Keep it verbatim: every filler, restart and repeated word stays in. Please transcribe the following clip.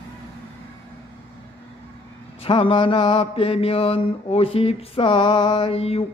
참 하나 빼면 오십사.